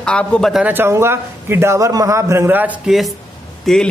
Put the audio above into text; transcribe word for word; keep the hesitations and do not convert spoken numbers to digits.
आपको बताना चाहूंगा कि डाबर महाभृंगराज केश तेल।